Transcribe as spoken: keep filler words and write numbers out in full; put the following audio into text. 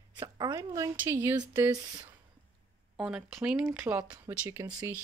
So I'm going to use this on a cleaning cloth, which you can see.